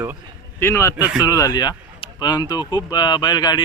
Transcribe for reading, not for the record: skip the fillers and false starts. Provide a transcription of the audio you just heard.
3 वाजता सुरू झाली हा, परंतु खूप बैलगाडी.